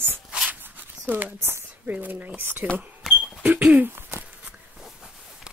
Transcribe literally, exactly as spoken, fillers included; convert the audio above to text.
So that's really nice too.